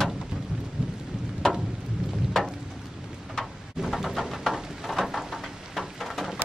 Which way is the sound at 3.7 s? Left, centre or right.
Centre.